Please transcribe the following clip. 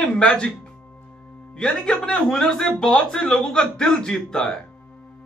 Magic यानी कि अपने हुनर से बहुत से लोगों का दिल जीतता है।